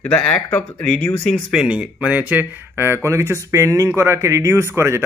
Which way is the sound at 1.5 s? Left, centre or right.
Centre.